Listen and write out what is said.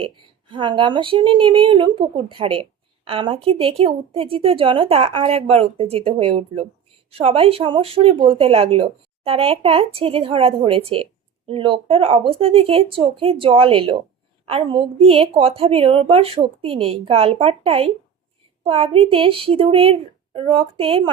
হাঙ্গামা শুনে নেমে এলুম পুকুর ধারে। আমাকে দেখে উত্তেজিত জনতা আর একবার উত্তেজিত হয়ে উঠল। সবাই সমস্বরে বলতে লাগলো, তারা একটা ছেলে ধরা ধরেছে। লোকটার অবস্থা দেখে চোখে জল এলো, আর মুখ দিয়ে কথা বেরোবার শক্তি নেই। গালপাটটাই পাগড়িতে সিঁদুরের রক্তে।